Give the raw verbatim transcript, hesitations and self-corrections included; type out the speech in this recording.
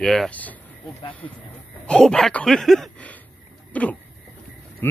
Yes. All backwards now. Oh, backwards. Look at him.